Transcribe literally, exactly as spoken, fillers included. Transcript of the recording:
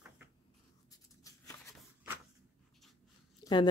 And